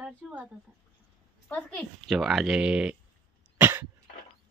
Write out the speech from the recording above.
શું વાત હતા? બસ કઈ. જો આજે.